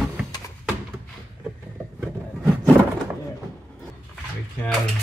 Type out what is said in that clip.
We can